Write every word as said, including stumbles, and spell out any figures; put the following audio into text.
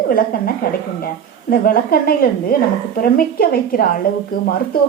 விளக்கெண்ணெய் கிடைக்குங்க. இந்த விளக்கெண்ணெயிலிருந்து நமக்கு பிரமிக்க வைக்கிற அளவுக்கு மருத்துவ.